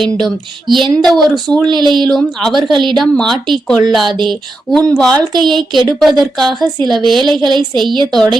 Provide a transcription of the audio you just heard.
வேண்டும். எந்த ஒரு சூழ்நிலையிலும் அவர்களிடம் மாட்டிக்கொள்ளாதே. உன் வாழ்க்கையை கெடுப்பதற்காக சில வேலைகளை செய்ய தொடங்கி.